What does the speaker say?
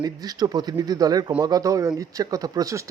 নির্দিষ্ট প্রতিনিধি দলের ক্রমাগত এবং ইচ্ছাগত প্রচেষ্টা।